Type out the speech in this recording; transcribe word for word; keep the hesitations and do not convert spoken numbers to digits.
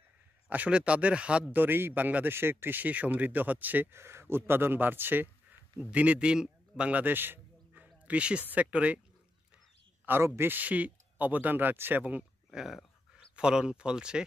আসলে তাদের হাত ধরেই বাংলাদেশের কৃষি সমৃদ্ধ হচ্ছে, উৎপাদন বাড়ছে, দিনে দিন বাংলাদেশ কৃষি সেক্টরে আরও বেশি অবদান রাখছে এবং ফলন ফলছে।